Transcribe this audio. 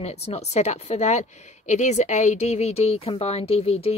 It's not set up for that. It is a DVD, combined DVD.